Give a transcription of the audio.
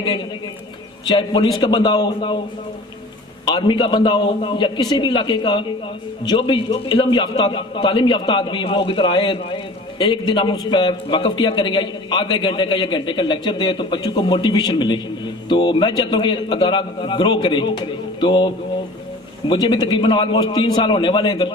चाहे पुलिस का बंदा हो, आर्मी का बंदा हो या किसी भी इलाके का जो भी इल्म याफ्ता, तालीम याफ्ता आदमी, वो इधर आए, एक दिन हम उस पर वक्फ किया करेंगे, आधे घंटे का या घंटे का लेक्चर दे तो बच्चों को मोटिवेशन मिले। तो मैं चाहता हूँ कि अदारा ग्रो करे। तो मुझे भी तकरीबन ऑलमोस्ट 3 साल होने वाले हैं इधर।